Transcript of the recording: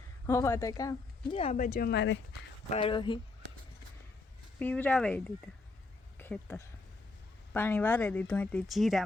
હોવા તો કામ. જે આ બાજુ અમારે પાડોશી પીવરાવે દીધું ખેતર, પાણી વારે દીધું એટલે જીરા.